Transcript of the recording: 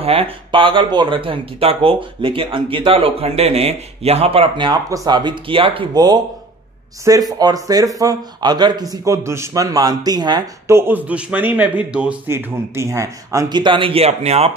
है पागल बोल रहे थे अंकिता को, लेकिन अंकिता लोखंडे ने यहां पर अपने आप को साबित किया कि वो सिर्फ और सिर्फ अगर किसी को दुश्मन मानती हैं तो उस दुश्मनी में भी दोस्ती ढूंढती हैं। अंकिता ने ये अपने आप